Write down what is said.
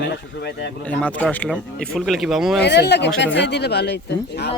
এই মাত্র আসলাম। এই ফুলগুলো কি বাবু আছে আমার সাথে? দিলে ভালো হইতো।